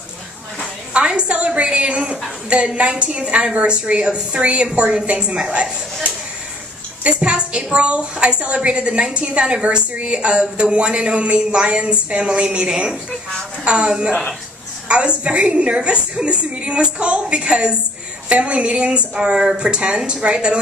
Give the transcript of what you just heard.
I'm celebrating the 19th anniversary of three important things in my life. This past April, I celebrated the 19th anniversary of the one and only Lions family meeting. I was very nervous when this meeting was called because family meetings are pretend, right? That